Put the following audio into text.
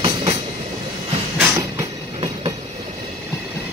(no speech)